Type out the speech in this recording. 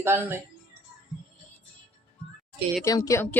કાલ નહીં. કે કેમ કેમ?